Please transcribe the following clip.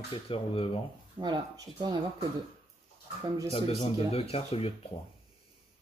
Enquêteur devant. Voilà, je peux en avoir que deux. Comme j'ai Tu as besoin de deux cartes au lieu de trois.